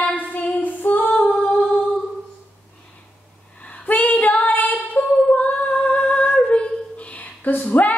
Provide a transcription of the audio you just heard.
Dancing fools. We don't need to worry, 'cause when